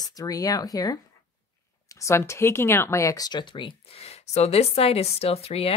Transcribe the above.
3 out here. So I'm taking out my extra 3. So this side is still 3x.